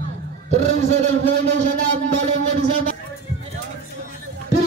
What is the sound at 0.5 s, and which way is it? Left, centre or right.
A man's voice, right.